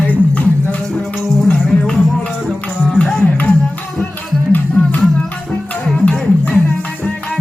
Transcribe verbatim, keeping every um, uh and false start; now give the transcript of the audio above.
கோவிந்த முழுவனே உலகம்.